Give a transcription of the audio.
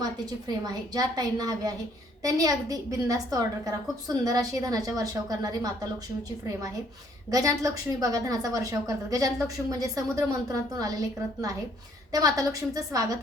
मातेची फ्रेम आहे. ज्या ताईंना हवी आहे त्यांनी अगदी बिंदास्त ऑर्डर करा. खूप सुंदर अशी धनाच्या वर्षाव करणारी माता लक्ष्मीची फ्रेम आहे. गजांत लक्ष्मी बघा धनाचा वर्षाव करतात. गजांत लक्ष्मी म्हणजे समुद्र मंथनातून आलेले एक रत्न आहे. त्या माता लक्ष्मीचं स्वागत.